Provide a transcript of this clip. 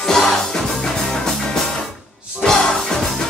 Stop!